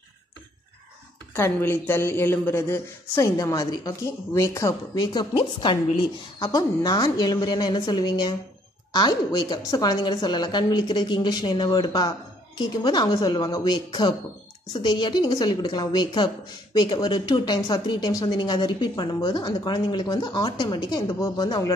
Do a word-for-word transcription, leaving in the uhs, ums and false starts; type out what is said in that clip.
கண் விழித்தல், எழும்புறது. ஸோ இந்த மாதிரி. Okay, wake up. Wake up means கண் விழி. அப்போ நான் எழும்புறேன்னா என்ன சொல்லுவீங்க? I wake up. So குழந்தைங்கிட்ட சொல்லலாம், கண் விழிக்கிறதுக்கு இங்கிலீஷில் என்ன வேர்டுப்பா கேட்கும்போது அவங்க சொல்லுவாங்க wake up. So தெரியாட்டி நீங்கள் சொல்லிக் கொடுக்கலாம் wake up, wake up. ஒரு two times or three times வந்து நீங்கள் அதை ரிப்பீட் பண்ணும்போது அந்த குழந்தைங்களுக்கு வந்து ஆட்டோமேட்டிக்காக இந்த வேர்ப் வந்து அவங்களோட.